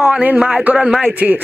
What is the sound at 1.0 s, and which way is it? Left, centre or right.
Speech, right.